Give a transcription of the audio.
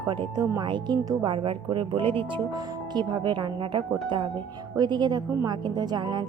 করে। তো মাই কিন্তু বারবার করে বলে দিচ্ছ কীভাবে রান্নাটা করতে হবে। ওইদিকে দেখো মা কিন্তু জানলা।